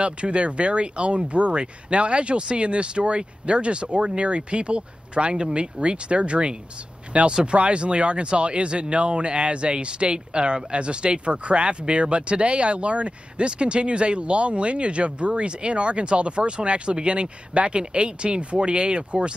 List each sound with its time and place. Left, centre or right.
0.0 s speech: right